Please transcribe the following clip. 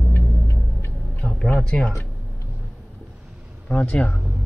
啊，不让进啊！不让进啊！